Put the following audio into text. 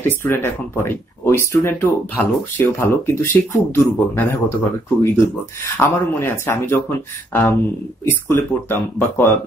Student এখন পড়াই, ওই স্টুডেন্টও ভালো, সেও ভালো, কিন্তু সে খুব দুর্বল, মেধাগতভাবে খুবই দুর্বল। আমারও মনে আছে আমি যখন স্কুলে পড়তাম বা